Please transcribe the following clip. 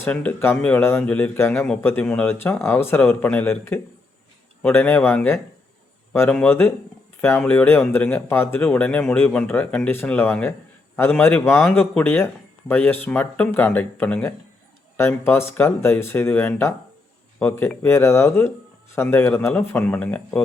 Send கம்மி விலை தான் சொல்லியிருக்காங்க. 33 லட்சம். அவசர விற்பனையில் இருக்குது. உடனே வாங்க. வரும்போது ஃபேமிலியோடய வந்துடுங்க. பார்த்துட்டு உடனே முடிவு பண்ணுற கண்டிஷனில் வாங்க. அது மாதிரி வாங்கக்கூடிய பையர்ஸ் மட்டும் காண்டாக்ட் பண்ணுங்கள். டைம் பாஸ் கால் தயவுசெய்து வேண்டாம். ஓகே, வேறு ஏதாவது சந்தேகம் இருந்தாலும் ஃபோன் பண்ணுங்கள்.